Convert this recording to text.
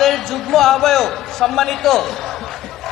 যুগ্ম আহ্বায়ক সম্মানিত।